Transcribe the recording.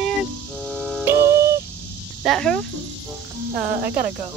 That her? I got to go.